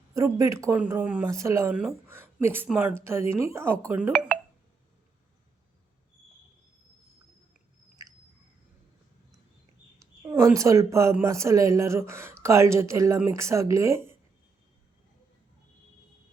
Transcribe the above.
ರುಬ್ಬಿಟ್ಕೊಂಡ್ರು ಮಸಾಲವನ್ನು mix ಮಾಡ್ತಾಯಿದ್ದೀನಿ ಹಾಕ್ಕೊಂಡು. ಒಂದು ಸ್ವಲ್ಪ ಮಸಾಲೆ ಎಲ್ಲರೂ ಕಾಳು ಜೊತೆ ಎಲ್ಲ ಮಿಕ್ಸ್ ಆಗಲಿ.